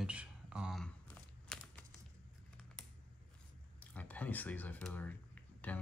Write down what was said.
My penny sleeves, I feel, are damaged.